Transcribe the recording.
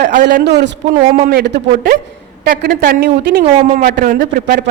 அதுலேருந்து ஒரு ஸ்பூன் ஓமம் எடுத்து போட்டு டக்குன்னு தண்ணி ஊற்றி நீங்கள் ஓமம் வாட்டர் வந்து ப்ரிப்பேர்.